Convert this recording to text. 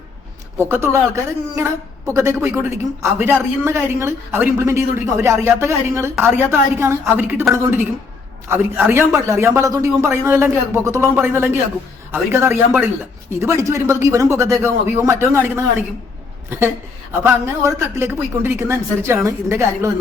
പൊക്കത്തുള്ള ആൾക്കാർ ഇങ്ങനെ പൊക്കത്തേക്ക് പോയിക്കൊണ്ടിരിക്കും. അവരറിയുന്ന കാര്യങ്ങൾ അവർ ഇംപ്ലിമെന്റ് ചെയ്തുകൊണ്ടിരിക്കും. അവരറിയാത്ത കാര്യങ്ങൾ അറിയാത്ത ആർക്കാണ് അവർക്കിട്ട് പണിതുകൊണ്ടിരിക്കും. അവർ അറിയാൻ പാടില്ല, അറിയാൻ പാടാത്തതുകൊണ്ട് ഇവൻ പറയുന്നതെല്ലാം കേൾക്കും, പൊക്കത്തുള്ളവൻ പറയുന്നതെല്ലാം കേൾക്കും. അവർക്കത് അറിയാൻ പാടില്ല. ഇത് പഠിച്ചു വരുമ്പോഴേക്ക് ഇവനും പൊക്കത്തേക്കാവും. അപ്പൊ ഇവൻ മറ്റവൻ കാണിക്കുന്നത് കാണിക്കും. അപ്പൊ അങ്ങനെ ഓരോ തട്ടിലേക്ക് പോയിക്കൊണ്ടിരിക്കുന്ന അനുസരിച്ചാണ് ഇതിന്റെ കാര്യങ്ങൾ വരുന്നത്.